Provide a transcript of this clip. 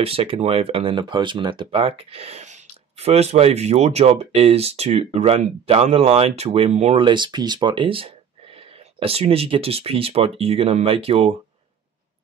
Second wave, and then the postman at the back. First wave, your job is to run down the line to where more or less P spot is. As soon as you get to P spot, you're going to make your